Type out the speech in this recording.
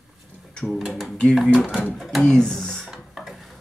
To give you an ease.